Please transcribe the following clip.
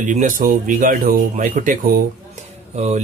luminous हो, वीगार्ड हो, Microtek हो,